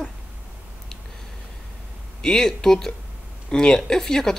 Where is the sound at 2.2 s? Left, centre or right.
Centre.